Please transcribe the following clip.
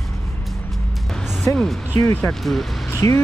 1909